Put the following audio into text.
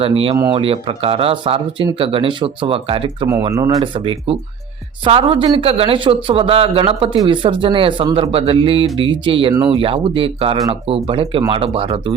ನಿಯಮಾವಳಿಯ ಪ್ರಕಾರ ಸಾರ್ವಜನಿಕ ಗಣೇಶೋತ್ಸವ ಕಾರ್ಯಕ್ರಮವನ್ನು ನಡೆಸಬೇಕು. ಸಾರ್ವಜನಿಕ ಗಣೇಶೋತ್ಸವದ ಗಣಪತಿ ವಿಸರ್ಜನೆಯ ಸಂದರ್ಭದಲ್ಲಿ ಡಿಜೆಯನ್ನು ಯಾವುದೇ ಕಾರಣಕ್ಕೂ ಬಳಕೆ ಮಾಡಬಾರದು.